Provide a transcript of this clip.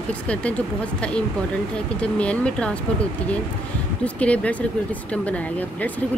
Topics करते हैं जो बहुत ज़्यादा इंपॉर्टेंट है कि जब मैन में ट्रांसपोर्ट होती है तो उसके लिए blood circulatory system बनाया गया। ब्लड।